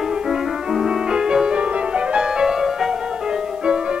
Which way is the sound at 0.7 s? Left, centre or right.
Centre.